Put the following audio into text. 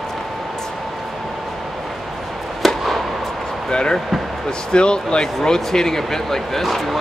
Better, but still like rotating a bit like this. We